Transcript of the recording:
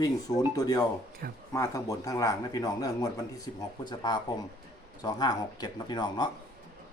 วิ่งศูนย์ตัวเดียว ครับ มาทั้งบนทั้งล่างนะพี่น้องเนอะงวดวันที่ 16 พฤษภาคม 2567นะพี่น้องเนาะ